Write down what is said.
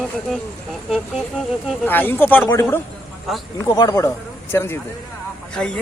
ఇంకో పాట పాడు ఇప్పుడు. ఇంకో పాట పాడు చిరంజీవి.